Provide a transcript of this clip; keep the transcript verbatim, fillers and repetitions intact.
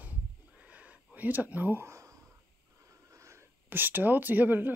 Hoe heet dat nou? Besteld. Die hebben.